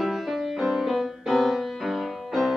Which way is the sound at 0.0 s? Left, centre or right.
Centre.